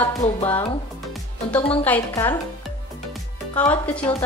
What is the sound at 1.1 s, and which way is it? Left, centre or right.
Music, centre.